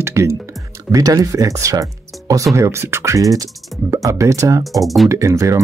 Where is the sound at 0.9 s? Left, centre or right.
Right.